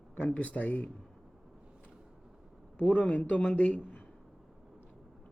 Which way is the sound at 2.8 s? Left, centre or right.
Left.